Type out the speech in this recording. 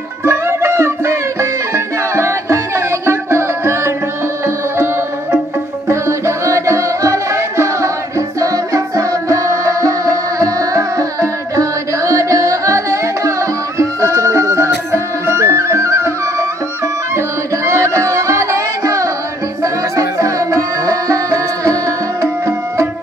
(no speech)